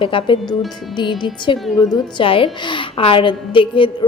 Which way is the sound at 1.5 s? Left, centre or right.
Centre.